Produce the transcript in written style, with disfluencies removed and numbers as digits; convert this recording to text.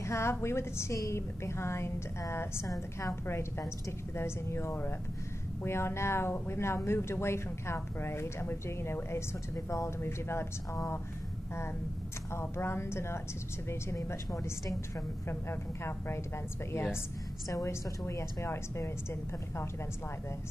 We were the team behind some of the CowParade events, particularly those in Europe. We've now moved away from CowParade, and we've, it's sort of evolved, and we've developed our brand and to be much more distinct from CowParade events. But yes, so we're sort of, yes, we are experienced in public art events like this.